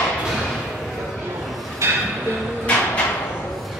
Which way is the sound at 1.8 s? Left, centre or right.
Right.